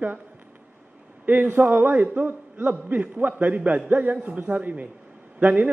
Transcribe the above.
Insya Allah itu lebih kuat dari baja yang sebesar ini. Dan ini.